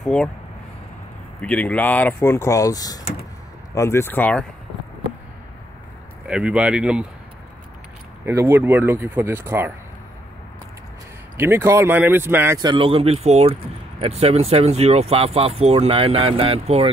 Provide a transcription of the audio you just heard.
We're getting a lot of phone calls on this car. Everybody in the woodwork looking for this car. Give me a call. My name is Max at Loganbill Ford at 770-554-9994.